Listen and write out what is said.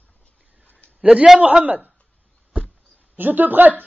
Il a dit: يا Muhammad, je te prête.